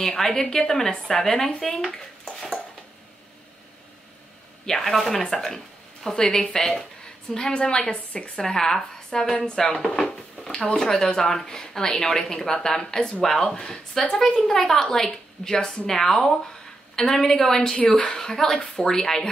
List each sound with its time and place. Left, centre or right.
0.0 s speech: centre
4.6 s a woman's voice: centre; by 8.3 s left
8.4 s speech: centre
13.5 s a woman's voice: left
17.7 s a woman's voice: left
18.1 s speech: centre